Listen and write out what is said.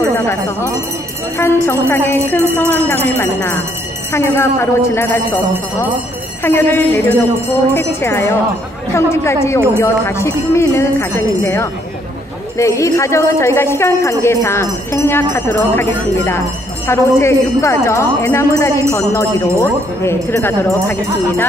올라가서 산 정상의 큰 성황당을 만나 상여가 바로 지나갈 수 없어 상여를 내려놓고 해체하여 평지까지 옮겨 다시 꾸미는 과정인데요. 네, 이 과정은 저희가 시간 관계상 생략하도록 하겠습니다. 바로 제6과정 애나무다리 건너기로 들어가도록 하겠습니다.